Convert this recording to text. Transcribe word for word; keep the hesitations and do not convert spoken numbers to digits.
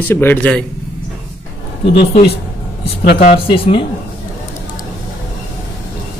से बैठ जाए। तो दोस्तों इस इस प्रकार से इसमें।